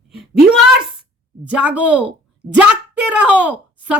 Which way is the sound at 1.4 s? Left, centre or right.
Centre.